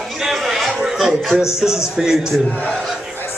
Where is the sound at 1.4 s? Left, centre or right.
Centre.